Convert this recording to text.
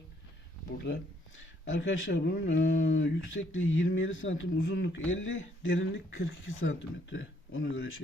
Burada. Arkadaşlar bunun yüksekliği 27 santim, uzunluk 50, derinlik 42 santimetre. Ona göre şey.